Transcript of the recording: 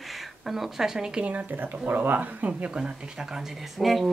最初に気になってたところは、良くなってきた感じですね。